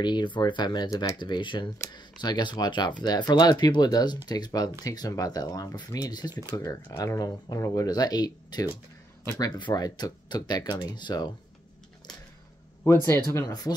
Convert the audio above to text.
to 45 minutes of activation. So I guess watch out for that. For a lot of people, it does. It takes them about that long. But for me, it just hits me quicker. I don't know what it is. I ate too, like right before I took that gummy. So I wouldn't say I took it on a full